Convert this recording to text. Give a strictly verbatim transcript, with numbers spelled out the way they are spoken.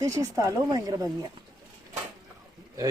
ചേച്ചി, സ്ഥലവും ഭയങ്കര ഭംഗിയാണ്.